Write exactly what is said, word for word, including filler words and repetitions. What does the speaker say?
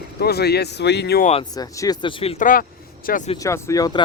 Теж є свої нюанси. Чистиш фільтра, час від часу його треба.